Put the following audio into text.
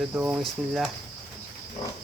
Dungis nila.